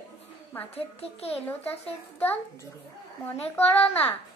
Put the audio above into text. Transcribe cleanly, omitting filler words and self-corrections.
মাঠের থেকে এলো চাষের দল, মনে করো না।